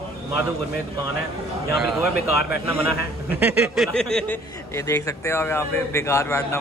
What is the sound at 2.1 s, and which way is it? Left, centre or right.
Speech, left.